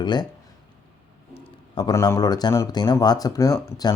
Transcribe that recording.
அப்புறம் நம்மளோட சேனல் பார்த்திங்கன்னா வாட்ஸ்அப்லேயும் சேனல்.